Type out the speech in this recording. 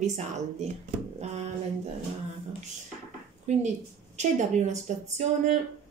Saldi. Quindi c'è da aprire una situazione.